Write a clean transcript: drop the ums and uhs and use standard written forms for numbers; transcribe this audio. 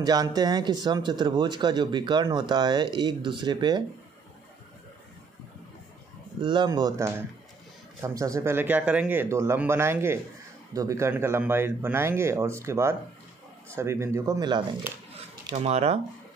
जानते हैं कि समचतुर्भुज का जो विकर्ण होता है एक दूसरे पे लंब होता है। हम सबसे पहले क्या करेंगे, दो लंब बनाएंगे, दो विकर्ण का लंबाई बनाएंगे और उसके बाद सभी बिंदुओं को मिला देंगे। तो हमारा।